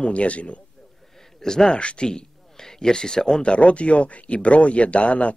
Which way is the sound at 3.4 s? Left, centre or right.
Left.